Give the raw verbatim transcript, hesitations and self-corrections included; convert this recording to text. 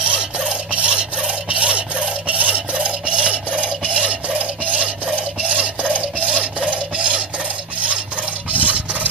(no speech)